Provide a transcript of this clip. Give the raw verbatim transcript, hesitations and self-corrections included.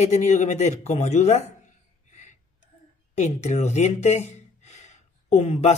He tenido que meter como ayuda entre los dientes un vaso.